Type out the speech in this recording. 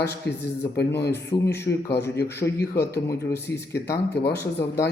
Зі запальною сумішю і кажуть: якщо їхатимуть російські танки, ваше завдання.